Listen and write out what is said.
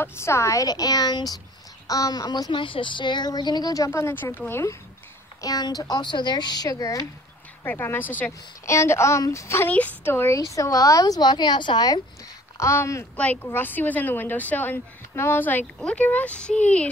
Outside, and I'm with my sister. We're gonna go jump on the trampoline. And also there's Sugar right by my sister. And funny story. So while I was walking outside, like Rusty was in the windowsill, and my mom was like, look at Rusty.